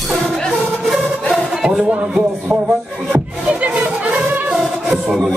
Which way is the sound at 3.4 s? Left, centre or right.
Centre.